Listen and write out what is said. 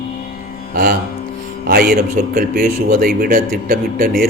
ஆம், 1000 சொற்கள் பேசுவதை விட திட்டமிட்ட நேர்.